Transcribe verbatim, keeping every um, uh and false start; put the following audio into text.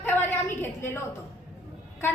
टक्केवारी आम्ही घेतलेलो होतो.